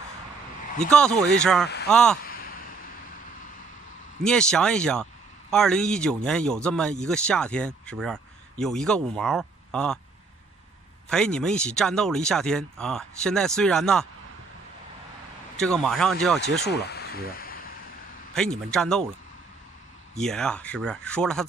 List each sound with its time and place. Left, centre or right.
0.8 s speech: centre
2.2 s a sound: left
4.2 s speech: centre
11.1 s speech: centre
15.6 s speech: centre
16.6 s a sound: left
18.3 s speech: centre
20.2 s speech: centre